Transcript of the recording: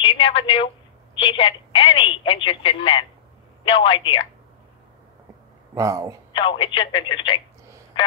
She never knew he had any interest in men. No idea. Wow. So it's just interesting.